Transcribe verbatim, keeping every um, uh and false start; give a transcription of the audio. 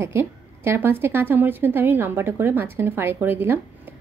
থাকে। চার পাঁচটা কাঁচামরিচ কিন্তু আমি লম্বাটা করে মাঝখানে ফাড়ি করে দিলাম।